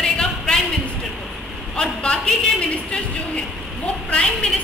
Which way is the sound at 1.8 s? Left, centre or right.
Centre.